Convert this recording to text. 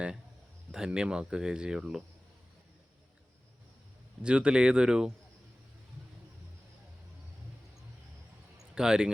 ധന്യമാക്കുകയേ ചെയ്യുള്ളൂ. ജീവിതത്തിൽ ഏതൊരു കാര്യങ്ങൾ.